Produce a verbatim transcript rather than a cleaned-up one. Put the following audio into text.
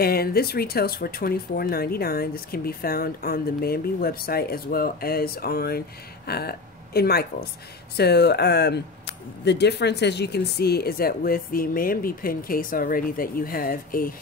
And this retails for twenty-four ninety-nine. This can be found on the Mambi website as well as on uh, in Michael's. So um, the difference, as you can see, is that with the Mambi pen case already that you have a